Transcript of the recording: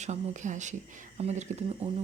সম্মুখে আসি, আমাদেরকে তুমি।